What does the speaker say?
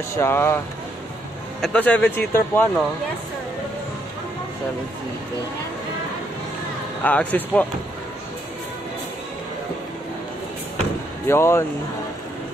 Siya. Ito 7-seater po ano? Yes, sir. 7-seater. Ah, access po. Yon.